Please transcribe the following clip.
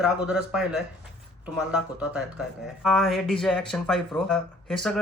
अगोदरच पाहिलंय, तुम्हाला दाखवतो आता यात काय काय आहे. हा आहे DJI Action 5 Pro. हे सगळं.